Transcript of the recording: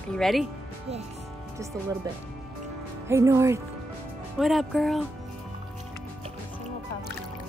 Are you ready? Yes. Just a little bit. Hey, North. What up, girl? This one will probably be